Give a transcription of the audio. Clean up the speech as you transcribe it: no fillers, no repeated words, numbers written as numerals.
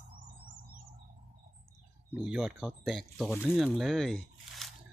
ดูยอดเขาแตกต่อเนื่องเลย